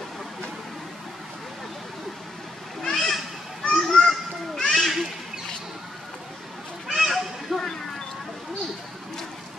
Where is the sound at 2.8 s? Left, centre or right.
Centre.